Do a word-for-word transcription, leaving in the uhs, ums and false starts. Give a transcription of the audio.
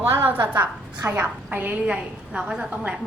ว่าเราจะจับขยับไปเรื่อยๆ เราก็จะต้อง wrap.